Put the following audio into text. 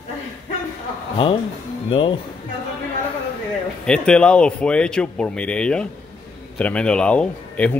¿Ah? No. Este helado fue hecho por Mireya. Tremendo helado. Es un